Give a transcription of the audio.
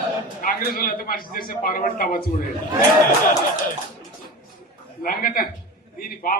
కాంగ్రెస్ వాళ్ళు అయితే మనిషి చేసే పారబడి తవ్వచ్చు కూడా. లంగత దీని.